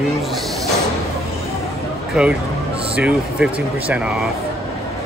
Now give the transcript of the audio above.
Use code ZOO for 15% off.